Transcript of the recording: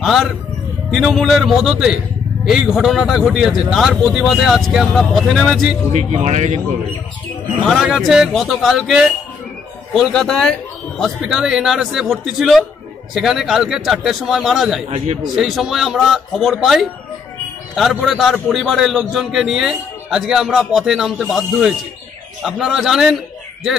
আর তৃণমূলের মদতে এই ঘটনাটা ঘটিয়েছে, তার প্রতিবাদে আজকে আমরা পথে নেমেছি। উনি কি মারা গেছেন কবে? মারা গেছে গতকালকে কলকাতায় হসপিটালে এনআরএসে ভর্তি ছিল, সেখানে কালকে 4টের সময় মারা যায়। সেই সময় আমরা খবর পাই, তারপরে তার পরিবারের লোকজনকে নিয়ে আজকে আমরা পথে নামতে বাধ্য হয়েছি। আপনারা জানেন যে